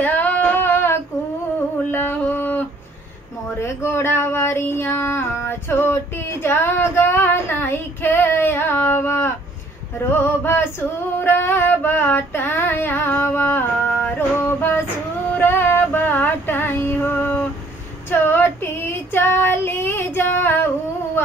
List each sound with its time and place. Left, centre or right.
0.0 s female singing: left
1.9 s music: left
3.6 s child singing: left
11.1 s female singing: left
14.1 s music: left
15.3 s female singing: left
18.1 s child singing: left